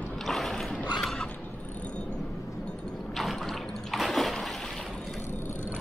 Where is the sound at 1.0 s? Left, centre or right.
Centre.